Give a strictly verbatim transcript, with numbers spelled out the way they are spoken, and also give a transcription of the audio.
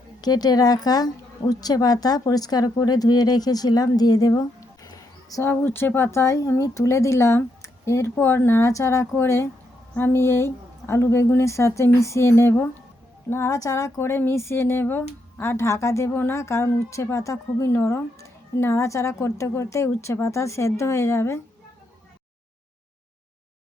কেটে রাখা উচ্ছে পাতা পরিষ্কার করে ধুয়ে রেখেছিলাম, দিয়ে দেব। সব উচ্ছে পাতাই আমি তুলে দিলাম। এরপর নাড়াচাড়া করে আমি এই আলু বেগুনের সাথে মিশিয়ে নেব। নাড়াচাড়া করে মিশিয়ে নেব, আর ঢাকা দেব না, কারণ উচ্ছে পাতা খুবই নরম। নাড়াচাড়া করতে করতে উচ্ছে পাতা সেদ্ধ হয়ে যাবে।